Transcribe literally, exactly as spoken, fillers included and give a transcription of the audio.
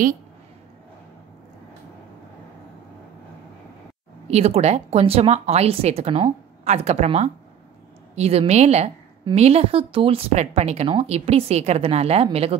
இது கூட கொஞ்சமாக ஆயில் சேர்த்துக்கணும். அதுக்கப்புறமா இது மேலே மிளகு தூள் ஸ்ப்ரெட் பண்ணிக்கணும். இப்படி சேர்க்கறதுனால மிளகு